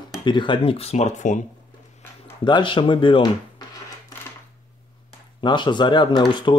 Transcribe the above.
Переходник в смартфон. Дальше мы берем наше зарядное устройство.